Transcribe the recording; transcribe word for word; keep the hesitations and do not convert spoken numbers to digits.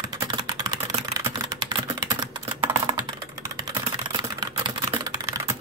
(no speech)